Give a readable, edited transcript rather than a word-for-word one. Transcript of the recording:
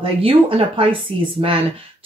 You and a Pisces man.